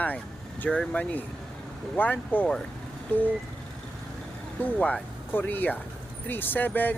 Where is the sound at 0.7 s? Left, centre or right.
Centre.